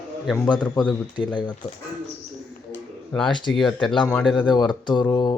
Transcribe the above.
80 ರೂಪಾಯ್ದು ಬಿಟ್ಟಿಲ್ಲ ಇವತ್ತು. ಲಾಸ್ಟಿಗೆ ಇವತ್ತೆಲ್ಲ ಮಾಡಿರೋದೇ ವರ್ತೂರು.